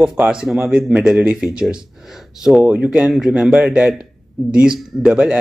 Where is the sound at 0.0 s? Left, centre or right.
Centre.